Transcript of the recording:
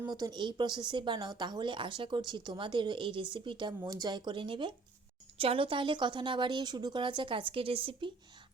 মতন এই প্রসেসে বানাও, তাহলে আশা করছি তোমাদেরও এই রেসিপিটা মন জয় করে নেবে। চলো তাহলে কথা না বাড়িয়ে শুরু করা যাক আজকের রেসিপি।